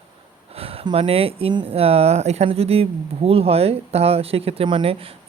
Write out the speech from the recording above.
মানে এখানে যদি ভুল হয় সেক্ষেত্রে মানে।